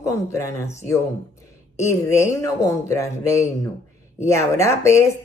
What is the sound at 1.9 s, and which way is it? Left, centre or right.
Speech, centre.